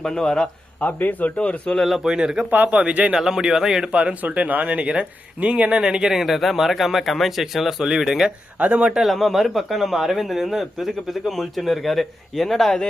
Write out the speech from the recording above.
பண்ணுவாரா அப்படின்னு சொல்லிட்டு ஒரு சூழல்ல போயின்னு இருக்கு. பாப்பா விஜய் நல்ல முடிவாக தான் எடுப்பாருன்னு சொல்லிட்டு நான் நினைக்கிறேன். நீங்க என்ன நினைக்கிறீங்கன்றத மறக்காம கமெண்ட் செக்ஷன்ல சொல்லிவிடுங்க. அது மட்டும் இல்லாம மறுபக்கம் நம்ம அரவிந்த் வந்து பிதுக்கு பிதுக்கு முழிச்சுன்னு இருக்காரு. என்னடா இது,